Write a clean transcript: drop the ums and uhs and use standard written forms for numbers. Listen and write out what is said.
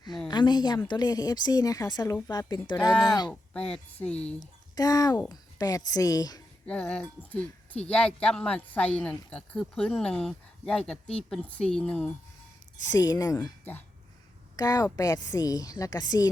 อ่ะแม่ย้ำตัวเลขให้ FC นะคะ สรุปว่าเป็นตัวใดแน่ 984 984 แล้วที่ยายจับมาใส่นั่นก็คือพื้นหนึ่งยายก็ตีเป็น41 41 จ้ะ 984 แล้วก็